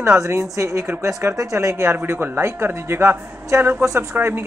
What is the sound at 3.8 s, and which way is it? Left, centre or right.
Speech, right.